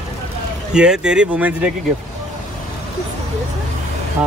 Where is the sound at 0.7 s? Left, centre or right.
Centre.